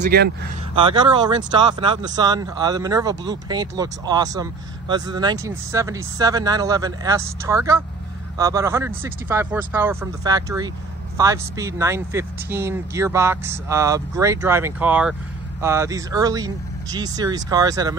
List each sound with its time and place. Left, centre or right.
0.0 s speech: right
0.7 s speech: centre